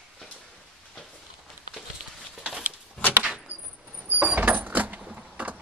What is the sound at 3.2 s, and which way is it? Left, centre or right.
Keys jangling, right.